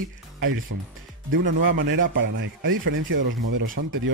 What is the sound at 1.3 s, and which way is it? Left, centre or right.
Speech, right.